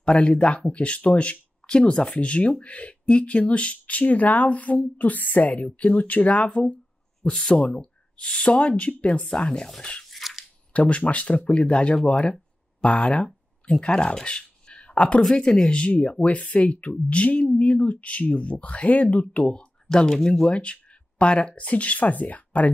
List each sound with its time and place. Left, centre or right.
0.0 s speech: left
7.3 s speech: centre
7.7 s speech: left
8.5 s speech: left
9.3 s speech: left
10.0 s a sound: centre
10.7 s speech: left
15.9 s speech: left; by 20.4 s centre
20.4 s speech: left